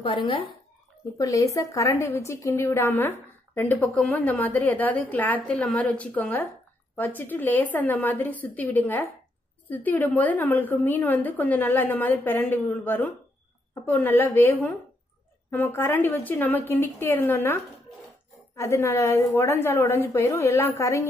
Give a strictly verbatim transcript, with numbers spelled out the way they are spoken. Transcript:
பாருங்க, இப்போ லேசாக கரண்டி வச்சு கிண்டி விடாமல் ரெண்டு பக்கமும் இந்த மாதிரி ஏதாவது கிளாத்து இல்லை மாதிரி வச்சுக்கோங்க. வச்சுட்டு லேசாக அந்த மாதிரி சுற்றி விடுங்க. சுற்றி விடும்போது நம்மளுக்கு மீன் வந்து கொஞ்சம் நல்லா இந்த மாதிரி பிறண்டு வரும். அப்போ நல்லா வேகும். நம்ம கரண்டி வச்சு நம்ம கிண்டிக்கிட்டே இருந்தோம்னா அது நல்லா உடஞ்சாலும் உடஞ்சி போயிடும், எல்லாம் கருங்கி.